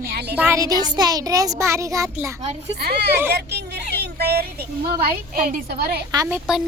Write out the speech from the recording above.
भारी दिसतंय, ड्रेस भारी घातला. जर्किंग बिर्किंग तयारी. मग बाई, थंडीचं बरं आहे. आम्ही पण.